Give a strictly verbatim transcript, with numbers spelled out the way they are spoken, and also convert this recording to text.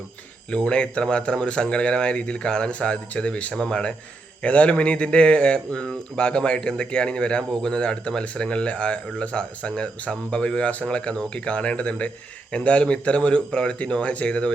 ലൂണയെ ഇത്രമാത്രം ഒരു സങ്കടകരമായ രീതിയിൽ കാണാൻ സാധിച്ചത് വിഷമമാണ്. ഏതായാലും ഇനി ഇതിന്റെ ഭാഗമായിട്ട് എന്തൊക്കെയാണ് ഇനി വരാൻ പോകുന്നത്, അടുത്ത മത്സരങ്ങളിൽ ഉള്ള സംഭവ വികാസങ്ങളൊക്കെ നോക്കി കാണേണ്ടതുണ്ട്. എന്തായാലും ഇത്തരമൊരു പ്രവൃത്തി നോഹ ചെയ്തത്.